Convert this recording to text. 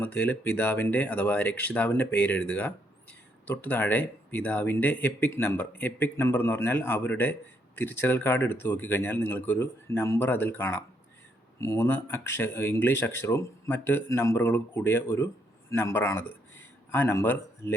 രണ്ടാമത്തേൽ പിതാവിന്റെ അഥവാ രക്ഷിതാവിന്റെ പേരെഴുതുക. തൊട്ട് താഴെ പിതാവിന്റെ EPIC number. EPIC number എന്ന് പറഞ്ഞാൽ അവരുടെ തിരിച്ചറിയൽ കാർഡ് എടുത്തു നോക്കിക്കഴിഞ്ഞാൽ നിങ്ങൾക്കൊരു നമ്പർ അതിൽ കാണാം. 3 ഇംഗ്ലീഷ് അക്ഷരവും മറ്റ് നമ്പറുകളും കൂടിയ ഒരു നമ്പറാണത്. ആ നമ്പർ.